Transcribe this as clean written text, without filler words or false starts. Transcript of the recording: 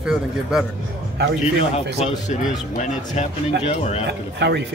Field and get better. How are you Do you know how close it is when it's happening, Joe, or after the How are you